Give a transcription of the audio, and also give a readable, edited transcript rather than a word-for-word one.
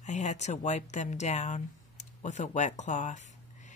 I had to wipe them down with a wet cloth.